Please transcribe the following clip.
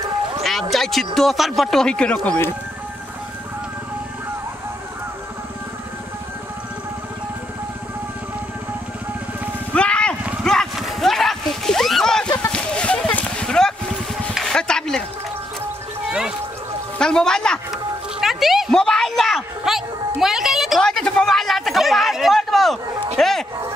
आब जाइ छी दोसर बटोही के रोकबै। रोक रोक रोक, ए चाबी ले चल, मोबाइल ला। कथी? मोबाइल ला। है मोबाइल के ले। कोई के मोबाइल ला त कपार फोड़ देबो। ए।